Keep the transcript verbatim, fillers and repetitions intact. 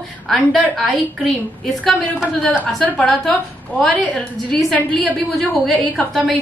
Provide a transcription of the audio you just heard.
Under eye cream, इसका मेरे ऊपर सबसे ज्यादा असर पड़ा था। और रिसेंटली अभी मुझे हो गया एक हफ्ता मैं।